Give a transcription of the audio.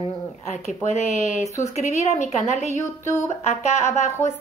Que puede suscribir a mi canal de YouTube. Acá abajo.